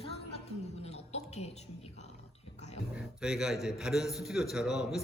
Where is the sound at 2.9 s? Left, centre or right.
Centre.